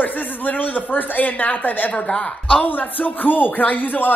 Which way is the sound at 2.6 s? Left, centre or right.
Left.